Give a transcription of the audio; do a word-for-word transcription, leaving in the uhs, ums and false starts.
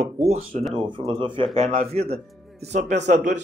Curso, né, do Filosofia Cai na Vida, que são pensadores.